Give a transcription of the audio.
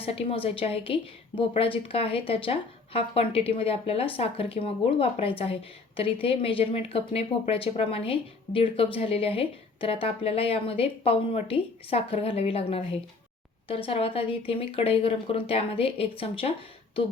साठी मोजायचे आहे की भोपळा जितका आहे त्याच्या हाफ क्वांटिटीमध्ये आपल्याला साखर किंवा गूळ वापरायचा आहे. तर इथे मेजरमेंट कपने भोपळ्याचे प्रमाण हे 1.5 कप झालेले आहे. तर आता आपल्याला यामध्ये 1.75 वाटी साखर घालावी लागणार आहे. तर सर्वात आधी इथे मी कढई गरम करून त्यामध्ये 1 चमचा तूप.